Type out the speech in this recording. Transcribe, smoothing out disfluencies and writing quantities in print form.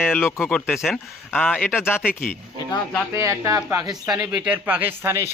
লক্ষ্য করতেছেন, এটা জাতে কি? এটা যাতে একটা পাকিস্তানি বিটের পাকিস্তানি।